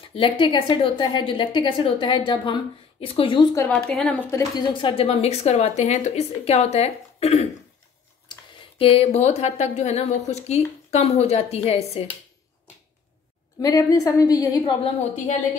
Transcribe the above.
Lactic acid होता है, जो लैक्टिक एसिड होता है जब हम इसको यूज़ करवाते हैं ना मुख्तलिफ़ चीज़ों के साथ जब हम मिक्स करवाते हैं तो इस क्या होता है कि बहुत हद तक जो है ना वो खुश्की कम हो जाती है इससे। मेरे अपने सर में भी यही प्रॉब्लम होती है, लेकिन।